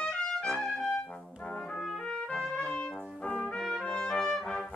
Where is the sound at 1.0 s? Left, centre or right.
Left.